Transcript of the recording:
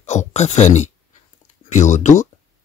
أوقفني بهدوء.